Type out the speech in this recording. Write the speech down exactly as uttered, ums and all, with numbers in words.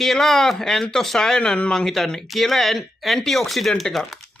කියලා ඇන්තොසයනින් මං හිතන්නේ කියලා ඇන්ටි ඔක්සිඩන්ට් එකක්.